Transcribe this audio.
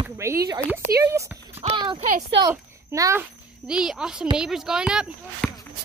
Rage? Are you serious? Okay, so now the awesome neighbor's going up.